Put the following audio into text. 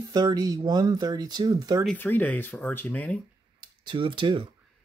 31, 32, and 33 days for Archie Manning. 2 of 2.